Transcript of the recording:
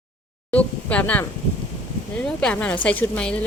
ลุกไปอาบน้ำเร็วๆไปอาบน้ำแล้วใส่ชุดใหม่เร็วๆ